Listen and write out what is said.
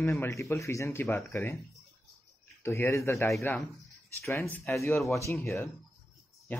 में multiple fission की बात करें तो here is the diagram students, as you are watching here.